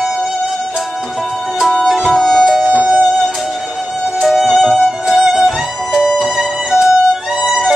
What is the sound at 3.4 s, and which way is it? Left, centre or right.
Music, centre.